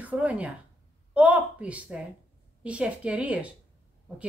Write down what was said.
Χρόνια, όπισθεν είχε ευκαιρίες. Ο